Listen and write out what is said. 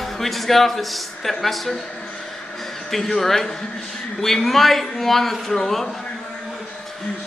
We just got off the Stepmaster. I think you were right. We might want to throw up.